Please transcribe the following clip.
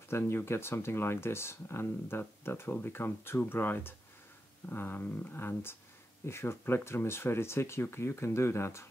Then you get something like this, and that will become too bright. And if your plectrum is very thick, you can do that.